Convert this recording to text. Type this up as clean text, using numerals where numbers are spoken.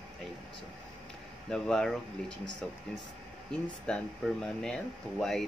Ayun, so Navarro Bleaching Soap Instant Permanent White.